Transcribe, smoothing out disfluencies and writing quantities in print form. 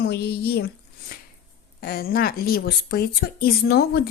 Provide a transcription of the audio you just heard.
Її на ліву спицю і знову.